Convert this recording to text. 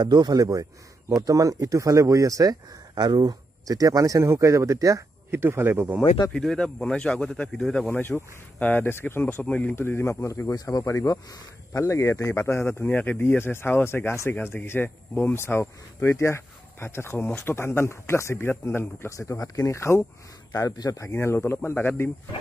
দুফালে বয়। বৰ্তমান ইটো ফালে বৈ আছে আৰু যেতিয়া পানী চানী শুকাই যাব তেতিয়া সিটো ফালে বব। মই এটা ভিডিঅ' এটা বনাইছোঁ, আগত এটা ভিডিঅ' এটা বনাইছোঁ, ডেছক্ৰিপশ্যন বক্সত মই লিংকটো দি দিম, আপোনালোকে গৈ চাব পাৰিব। ভাল লাগে ইয়াতে, সেই বাতাহ চাতাহ ধুনীয়াকৈ দি আছে, চাওঁ আছে, গাছে গাছ দেখিছে, বম চাওঁ। তো এতিয়া ভাত চাত খাওঁ, মস্ত টান টান ভোক লাগছে, বিৰাট টান টান ভোক লাগছে। তো ভাতখিনি খাওঁ, তাৰপিছত ভাগিনাৰ লগত অলপমান বাগাত দিম।